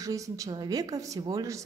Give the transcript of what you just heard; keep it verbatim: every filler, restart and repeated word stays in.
Жизнь человека всего лишь.